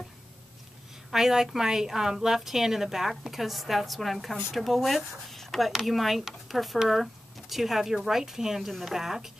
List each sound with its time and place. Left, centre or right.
1.1 s speech: centre